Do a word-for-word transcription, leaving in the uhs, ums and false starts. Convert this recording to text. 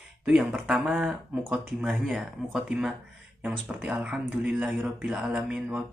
Itu yang pertama mukodimahnya, mukodimah yang seperti alhamdulillahirabbil alamin.